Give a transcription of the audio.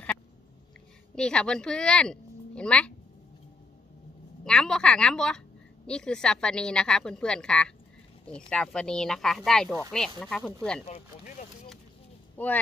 นี่ค่ะเพื่อนๆ เห็นไหม งามบ่ค่ะ งามบ่ นี่คือซาฟานีนะคะ เพื่อนๆค่ะ นี่ซาฟานีนะคะ ได้ดอกแรกนะคะ เพื่อนๆ ว้